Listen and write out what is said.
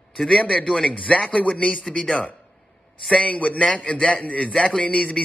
To them, they're doing exactly what needs to be done. Saying what exactly it needs to be.